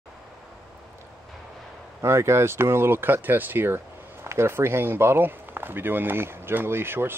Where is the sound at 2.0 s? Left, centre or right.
Right.